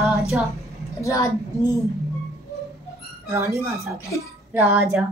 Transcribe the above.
राजा रानी, रानी कहाँ से आ गया? राजा।